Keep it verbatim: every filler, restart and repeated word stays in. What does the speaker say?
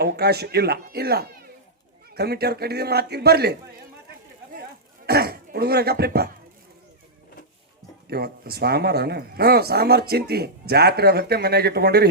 ಅವಕಾಶ ಇಲ್ಲ. ಇಲ್ಲ, ಕಮಿಟಿಯವ್ರ ಕಡಿದ ಮಾತಿನ ಬರ್ಲಿ. ಹುಡುಗರ ಗಪ್ರಿಪ್ಪ. ಇವತ್ತು ಸ್ವಾಮರನ? ಹ್ಮ್, ಸಾಮಾರ್ ಚಿಂತಿ. ಜಾತ್ರೆ ಅದತ್ತೆ ಮನ್ಯಾಗ ಇಟ್ಕೊಂಡಿರಿ.